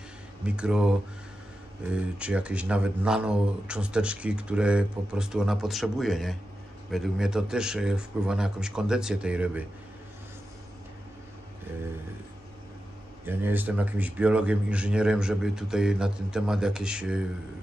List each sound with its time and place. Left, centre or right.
0.6 s speech: centre
13.2 s speech: centre